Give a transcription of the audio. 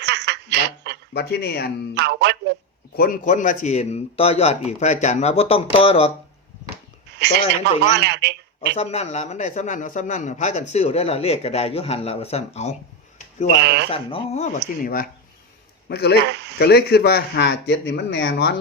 บัดที่นี่อัน เข้าเบิดเลย คนว่าสิต่อยอดอีก พระอาจารย์ว่าบ่ต้องต่อดอก ต่อให้มันเป็นหยัง พอแล้วติ เอาส่ำนั่นล่ะ มันได้ส่ำนั่น เอาส่ำนั่นน่ะ พากันซื้อเอาได้ล่ะ เลขก็ได้อยู่หั่นล่ะ ว่าซั่น เอ้า คือว่าจั่งซั่นเนาะ บัดที่นี่ว่า มันก็เลยคิดว่า 57 นี่มันแน่นอน